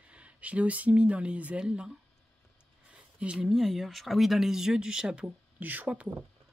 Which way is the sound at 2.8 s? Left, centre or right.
Right.